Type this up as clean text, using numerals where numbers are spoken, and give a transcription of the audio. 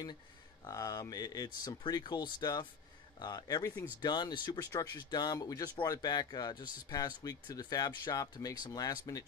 It's some pretty cool stuff. Everything's done, the superstructure's done, but we just brought it back just this past week to the fab shop to make some last minute